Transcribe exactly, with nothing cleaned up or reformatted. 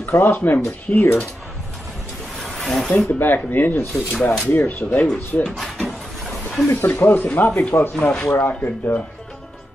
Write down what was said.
The cross member here, and I think the back of the engine sits about here, so they would sit. It's gonna be pretty close. It might be close enough where I could uh,